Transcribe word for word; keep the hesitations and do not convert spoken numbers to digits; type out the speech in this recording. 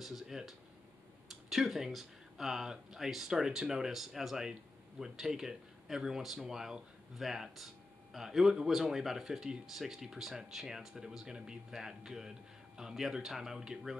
Is it. Two things uh, I started to notice as I would take it every once in a while that uh, it, w- it was only about a fifty, sixty percent chance that it was gonna be that good. Um, the other time I would get really